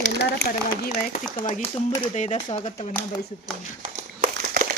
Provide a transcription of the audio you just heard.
ಎಲ್ಲರ ಪರವಾಗಿ ವೈಯಕ್ತಿಕವಾಗಿ ತುಂಬು ಹೃದಯದ ಸ್ವಾಗತವನ್ನು ಬಯಸುತ್ತೇನೆ.